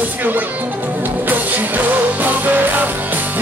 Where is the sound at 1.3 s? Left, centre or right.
Right.